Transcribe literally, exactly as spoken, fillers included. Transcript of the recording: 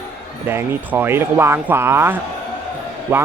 แดงนี่ถอยแล้วก็วางขวา